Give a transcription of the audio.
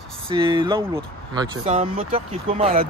C'est l'un ou l'autre. C'est un moteur qui est commun à la